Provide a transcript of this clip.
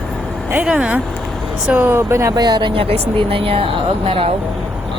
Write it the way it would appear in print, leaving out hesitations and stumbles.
Ay, na. So, binabayaran niya, guys, hindi na niya, wag na raw.